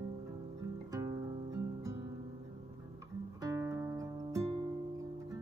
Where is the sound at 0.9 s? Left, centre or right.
Centre.